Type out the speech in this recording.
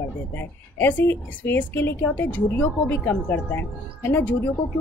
कर देता है। ऐसे ही फेस के लिए क्या होता है, झुर्रियों को भी कम करता है ना। झुर्रियों को क्यों